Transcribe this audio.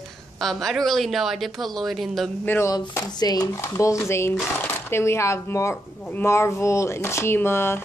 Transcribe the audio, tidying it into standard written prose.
I don't really know. I did put Lloyd in the middle of Zane, both Zanes. Then we have Marvel and Chima.